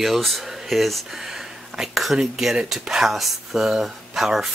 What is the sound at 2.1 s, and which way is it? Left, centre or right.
Speech, centre.